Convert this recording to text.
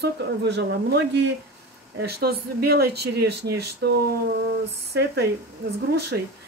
Сок выжала. Многие, что с белой черешней, что с этой, с грушей.